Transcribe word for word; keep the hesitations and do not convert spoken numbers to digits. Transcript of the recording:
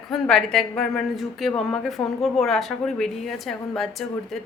এখন বাড়িতে একবার মানে ঝুঁকে বম্মাকে ফোন করবো, ওরা আশা করি বেরিয়ে গেছে। এখন বাচ্চা ঘুরতে।